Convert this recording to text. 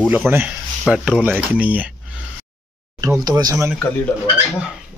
अपने पेट्रोल है कि नहीं है। पेट्रोल तो वैसे मैंने कल ही डलवाया था।